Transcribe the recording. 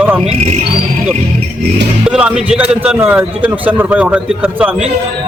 आम्ही करतो. आम्ही जे काय त्यांचं जे काही नुकसान भरपाई होणार आहे ते खर्च आम्ही.